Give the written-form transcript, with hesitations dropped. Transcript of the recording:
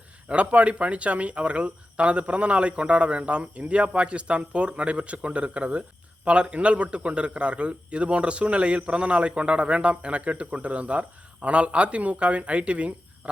எடப்பாடி பழனிசாமி அவர்கள் தனது பிறந்த நாளை கொண்டாட வேண்டாம், இந்தியா பாகிஸ்தான் போர் நடைபெற்று கொண்டிருக்கிறது, பலர் இன்னல்பட்டு கொண்டிருக்கிறார்கள், இதுபோன்ற சூழ்நிலையில் பிறந்த நாளை கொண்டாட வேண்டாம் என கேட்டுக்கொண்டிருந்தார். ஆனால் அதிமுகவின் IT wing.